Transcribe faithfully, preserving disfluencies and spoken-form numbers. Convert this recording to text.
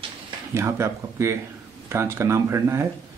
यहाँ पे आपको आपके ब्रांच का नाम भरना है।